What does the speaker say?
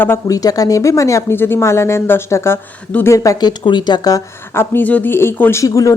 বা 20 টাকা নেবে, মানে আপনি যদি মালা নেন 10 টাকা, দুধের প্যাকেট 20 টাকা, আপনি যদি এই কলসিগুলো।